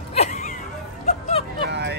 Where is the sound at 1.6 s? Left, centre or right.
Right.